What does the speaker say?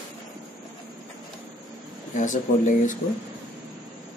यहाँ से खोल लेंगे इसको।